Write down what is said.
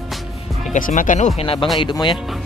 Dikasih makan, enak banget hidupmu ya.